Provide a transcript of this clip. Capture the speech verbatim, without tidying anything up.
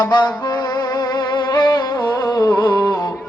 বাবা গো।